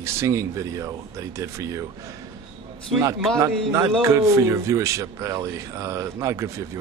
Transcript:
Singing video that he did for you. Sweet Not good for your viewership, Ellie. Not good for your viewership.